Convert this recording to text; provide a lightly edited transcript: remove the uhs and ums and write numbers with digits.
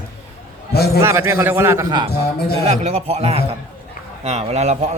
รากแบบนี้เขาเรียกว่ารากตะขาบหรือรากเขาเรียกว่าเพาะรากครับ เวลาเราเพาะ